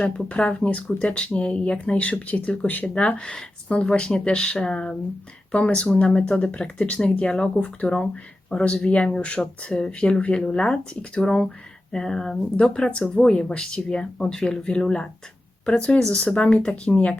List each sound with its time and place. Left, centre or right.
0.3 s speech: left
12.9 s speech: left